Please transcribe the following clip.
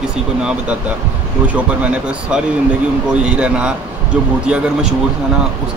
किसी को ना बताता कि वो शॉपर मैंने, फिर सारी ज़िंदगी उनको यही रहना, जो भूतिया घर मशहूर था ना उस।